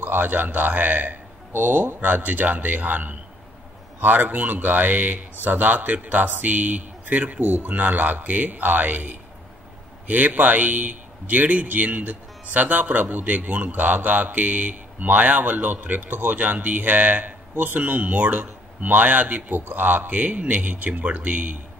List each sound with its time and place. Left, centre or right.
0.0 s a man's voice: right